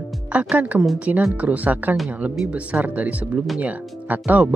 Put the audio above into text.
akan kemungkinan kerusakan yang lebih besar dari sebelumnya atau.